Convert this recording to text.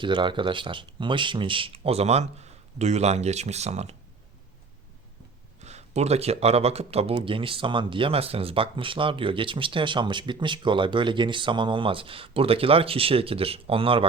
Ekidir arkadaşlar. Mış miş. O zaman duyulan geçmiş zaman. Buradaki ara bakıp da bu geniş zaman diyemezsiniz. Bakmışlar diyor. Geçmişte yaşanmış, bitmiş bir olay. Böyle geniş zaman olmaz. Buradakiler kişi ekidir. Onlar.